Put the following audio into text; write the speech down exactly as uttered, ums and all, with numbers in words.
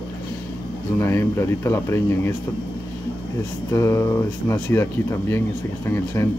Es una hembra, ahorita la preñan. Esta, esta es nacida aquí también, esta que está en el centro.